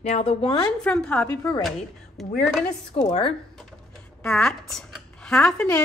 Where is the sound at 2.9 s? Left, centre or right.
Left.